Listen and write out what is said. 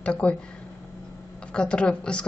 Такой, с